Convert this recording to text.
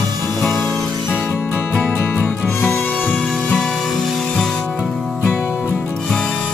(no speech)